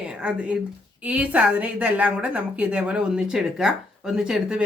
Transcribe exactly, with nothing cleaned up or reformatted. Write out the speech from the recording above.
അത് ഈ സാധനം ഇതെല്ലാം കൂടെ നമുക്ക് ഇതേപോലെ ഒന്നിച്ചെടുക്കുക. ഒന്നിച്ചെടുത്ത്.